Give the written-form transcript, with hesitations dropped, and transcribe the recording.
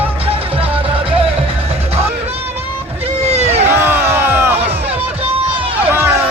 আবার।